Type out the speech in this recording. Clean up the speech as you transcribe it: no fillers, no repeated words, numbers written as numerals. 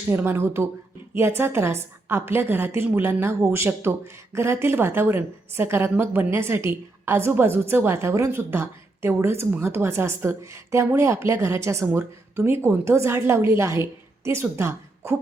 निर्माण होतो. याचा त्रास आपल्या घरातील मुलांना होऊ शकतो. घरातील वातावरण सकारात्मक बनण्यासाठी आजूबाजूचं वातावरणसुद्धा तेवढंच महत्त्वाचं असतं. त्यामुळे आपल्या घराच्या समोर तुम्ही कोणतं झाड लावलेलं आहे ते सुद्धा खूप.